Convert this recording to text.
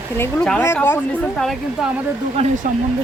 এগুলো যারা কাপড় নিচ্ছেন তারা কিন্তু আমাদের দোকানের সম্বন্ধে।